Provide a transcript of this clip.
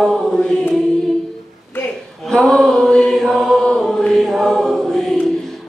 Holy, holy, holy, holy.